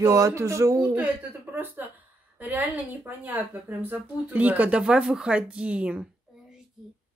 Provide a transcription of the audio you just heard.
Ребят, уже путает, это просто реально непонятно, прям запутывает. Лика, давай выходи. Подожди.